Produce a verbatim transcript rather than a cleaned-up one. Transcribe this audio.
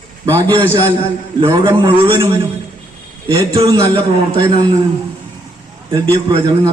ഭാഗ്യവശാൽ ലോകം മുഴുവനും ഏറ്റവും നല്ല പ്രവർത്തകനാണെന്ന് L D F പ്രചരണം.